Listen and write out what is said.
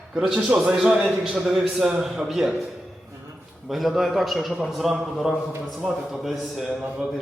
Коротше, що, заїжджав я тільки що дивився об'єкт. Виглядає так, що якщо там зранку до ранку працювати, то десь на 2 тижні.